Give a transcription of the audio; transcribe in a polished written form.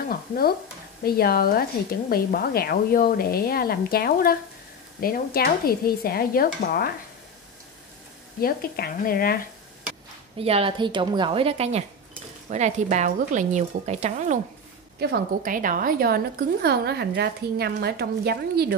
Ngọt nước. Bây giờ thì chuẩn bị bỏ gạo vô để làm cháo đó. Để nấu cháo thì Thi sẽ vớt bỏ, vớt cái cặn này ra. Bây giờ là Thi trộn gỏi đó cả nhà. Bữa nay thì bào rất là nhiều củ cải trắng luôn. Cái phần củ cải đỏ do nó cứng hơn, nó thành ra Thi ngâm ở trong giấm với đường.